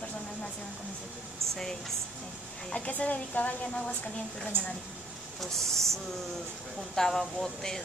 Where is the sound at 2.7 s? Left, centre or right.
Left.